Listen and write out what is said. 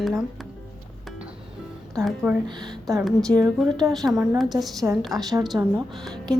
তারপরে তার জিরের গুঁড়োটা সামান্য জাস্ট সেন্ট আসার জন্য। কিন্তু।